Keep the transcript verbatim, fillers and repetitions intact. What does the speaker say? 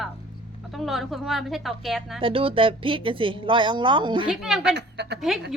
เราต้องรอทุกคนเพราะว่าไม่ใช่เตาแก๊สนะ แต่ดูแต่พริกกันสิลอยอ่องล่อง พริกก็ยังเป็นพริก